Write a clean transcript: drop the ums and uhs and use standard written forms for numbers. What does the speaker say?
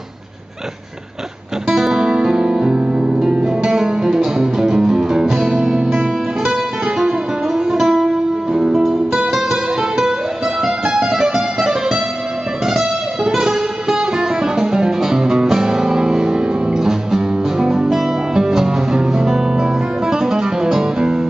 (no speech)